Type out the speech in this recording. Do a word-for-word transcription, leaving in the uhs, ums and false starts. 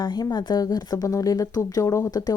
आहे. माझं घरचं बनवलेलं तूप जेवढं होतं तेवढं.